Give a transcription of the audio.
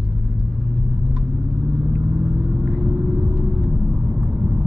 (no speech)